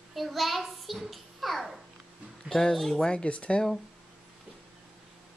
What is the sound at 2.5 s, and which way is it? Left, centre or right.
Speech, centre.